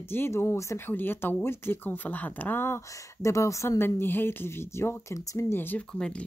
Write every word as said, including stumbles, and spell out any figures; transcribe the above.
جديد. وسمحوا لي طولت لكم في الهضرة. دابا وصلنا لنهاية الفيديو، كنتمنى يعجبكم هذا.